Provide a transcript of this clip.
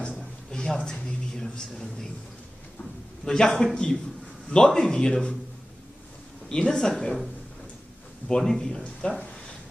Ну я в це не вірив всередині. Ну я хотів, но не вірив. І не закрив, бо не вірив. Так?